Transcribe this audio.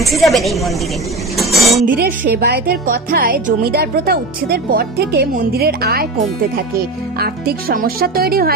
পৌঁছে যাবেন এই মন্দিরে। মন্দিরের সেবায়েতের কথায় জমিদার প্রথা উচ্ছেদের পর থেকে মন্দিরের আয় কমতে থাকে, আর্থিক সমস্যা তৈরি হয়।